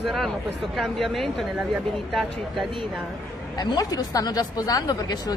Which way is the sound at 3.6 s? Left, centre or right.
Left.